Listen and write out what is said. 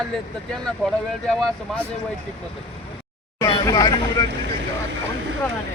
चालले तर त्यांना थोडा वेळ द्यावा असं माझं वैयक्तिक मत आहे.